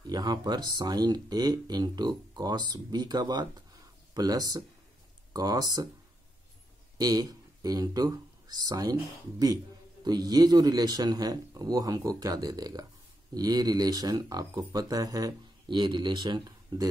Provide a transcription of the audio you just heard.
यहाँ पर sine A into cos B का बात plus cos A into sine B। तो ये जो रिलेशन है वो हमको क्या दे देगा, ये रिलेशन आपको पता है, ये रिलेशन दे।